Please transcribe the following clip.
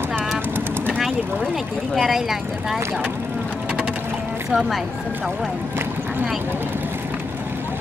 Là 2 giờ rưỡi này chị đi ra đây là người ta dọn xôm rồi, xôm tụ rồi, khoảng 2 rưỡi.